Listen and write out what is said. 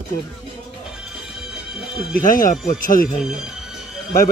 आपको दिखाएंगे, आपको अच्छा दिखाएंगे। Bye bye.